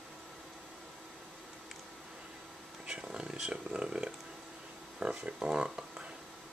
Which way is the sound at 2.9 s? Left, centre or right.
Centre.